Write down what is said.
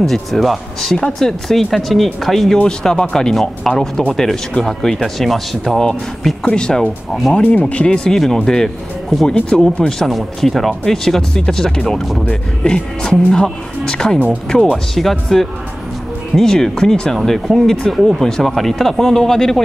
本日は4月1日に開業したばかりのアロフトホテル宿泊いたしました。びっくりしたよ。あまりにも綺麗すぎるので、ここいつオープンしたのって聞いたら、4月1日だけどってことで、そんな近いの？今日は4月29日なので今月オープンしたばかり。ただこの動画出る頃